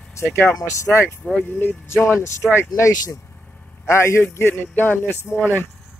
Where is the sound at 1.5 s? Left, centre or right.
Left.